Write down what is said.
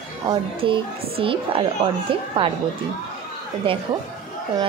অর্ধেক শিব আর অর্ধেক পার্বতী। তো দেখো তোমরা।